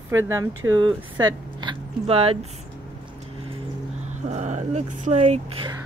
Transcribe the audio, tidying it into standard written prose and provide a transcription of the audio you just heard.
For them to set buds. Looks like.